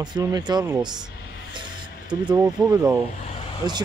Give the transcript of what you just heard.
Filme Carlos. Kto by to bol povedal? Ešte.